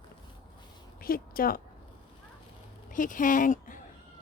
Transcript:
พริกเจ้า พริกแห้ง